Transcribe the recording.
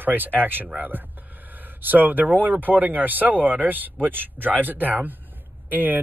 Price action, rather. So they're only reporting our sell orders, which drives it down. And